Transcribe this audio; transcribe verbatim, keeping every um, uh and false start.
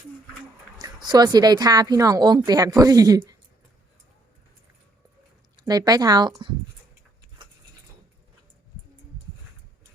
สัวสิได้ท่าพี่น้องโอ่งแตกพอดี ได้ไปเท้า